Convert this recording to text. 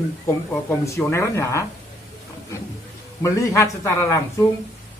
Komisionernya melihat secara langsung.